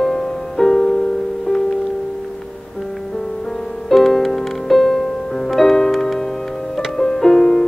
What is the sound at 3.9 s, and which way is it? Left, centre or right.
Music, centre.